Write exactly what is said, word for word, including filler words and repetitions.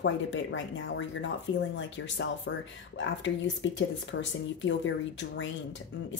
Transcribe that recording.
Quite a bit right now, or you're not feeling like yourself, or after you speak to this person, you feel very drained.